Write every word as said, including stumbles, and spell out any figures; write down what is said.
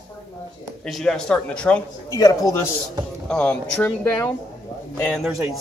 is you gotta start in the trunk. You gotta pull this um, trim down, and there's a